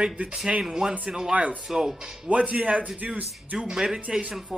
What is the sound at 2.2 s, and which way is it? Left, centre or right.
Speech, right.